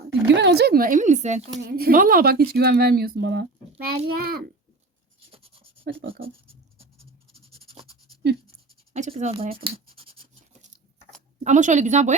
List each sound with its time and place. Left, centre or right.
0.3 s speech: right
1.6 s speech: right
5.3 s writing: right
5.8 s a sound: right
6.1 s writing: right
8.9 s speech: right
9.6 s scratch: right
11.4 s speech: right